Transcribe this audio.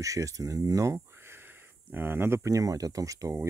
Существенный. Но надо понимать о том, что